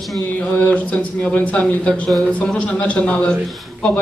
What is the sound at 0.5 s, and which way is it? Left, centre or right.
Speech, centre.